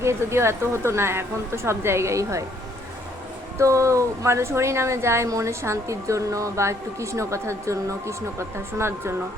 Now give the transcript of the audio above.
যদিও এত হতো না, এখন তো সব জায়গায় হয়। তো মানুষ হরিনামে যায় মনের শান্তির জন্য বা একটু কৃষ্ণ কথার জন্য, কৃষ্ণ কথা শোনার জন্য।